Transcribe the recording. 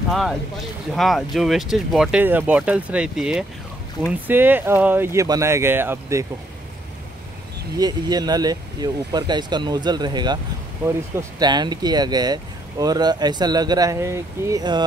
हाँ, जो wastage bottles रहती है उनसे ये बनाया गया है। अब देखो ये नल है, ये ऊपर का इसका नोज़ल रहेगा और इसको स्टैंड किया गया है। और ऐसा लग रहा है कि